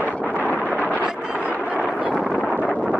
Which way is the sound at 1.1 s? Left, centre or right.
Right.